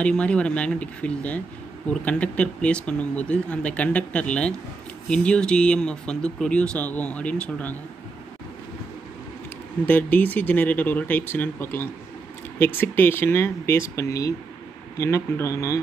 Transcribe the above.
மாறி மாறி வர மேக்னெட்டிக் ஃபீல்டை ஒரு கண்டக்டர் ப்ளேஸ் பண்ணும்போது அந்த கண்டக்டரில் இன்டியூஸ்டு இஎம்எஃப் வந்து ப்ரொடியூஸ் ஆகும் அப்படின்னு சொல்கிறாங்க. இந்த டிசி ஜெனரேட்டரோட டைப்ஸ் என்னென்னு பார்க்கலாம். எக்ஸிட்டேஷனை பேஸ் பண்ணி என்ன பண்ணுறாங்கன்னா,